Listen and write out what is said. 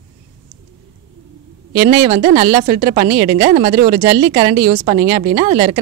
எண்ணெயை வந்து நல்லா ஃபில்டர் பண்ணி எடுங்க. இந்த மாதிரி ஒரு ஜல்லி கரண்டி யூஸ் பண்ணிங்க அப்படின்னா அதில் இருக்கிற